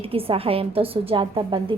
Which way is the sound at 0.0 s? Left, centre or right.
Right.